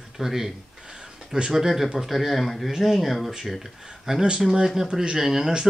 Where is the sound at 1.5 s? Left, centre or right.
Centre.